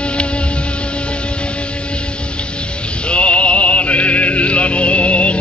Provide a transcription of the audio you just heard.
Già nella notte.